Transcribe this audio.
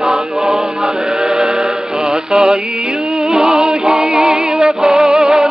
赤い夕日は。